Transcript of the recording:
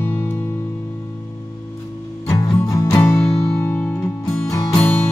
(no speech)